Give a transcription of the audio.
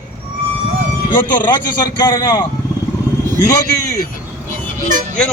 ಇವತ್ತು ರಾಜ್ಯ ಸರ್ಕಾರನ ವಿರೋಧಿ ಏನು.